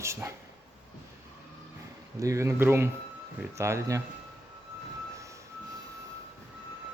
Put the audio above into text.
Living room, вітальня.